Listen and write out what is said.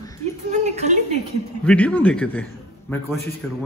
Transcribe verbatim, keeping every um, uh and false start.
ये तो मैंने कल ही देखे थे। वीडियो में देखे थे। मैं कोशिश करूंगा।